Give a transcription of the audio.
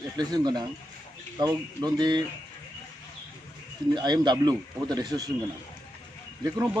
Application gwnang, tabuk rondi chini IMW, obo to registration gwnang. Jekunu.